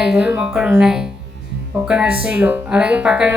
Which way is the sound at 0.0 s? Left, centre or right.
Centre.